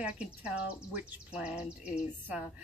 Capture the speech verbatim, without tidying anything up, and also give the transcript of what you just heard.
I can tell which plant is uh,